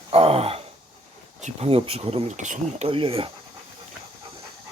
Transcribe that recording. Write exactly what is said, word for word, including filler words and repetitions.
아, 지팡이 없이 걸으면 이렇게 손이 떨려요.